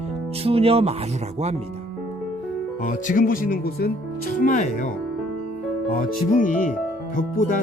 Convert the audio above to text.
추녀마루라고 합니다. 지금 보시는 곳은 처마예요. 지붕이 벽보다